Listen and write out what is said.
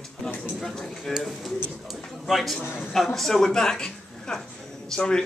Right, so we're back. Sorry.